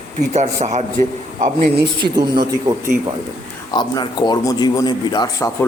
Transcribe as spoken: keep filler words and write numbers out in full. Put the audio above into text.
পিতার সাহায্যে আপনি নিশ্চিত উন্নতি করতেই পারবেন। আপনার কর্মজীবনে বিরাট সাফল্য।